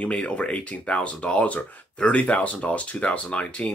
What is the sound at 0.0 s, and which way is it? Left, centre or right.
Speech, left.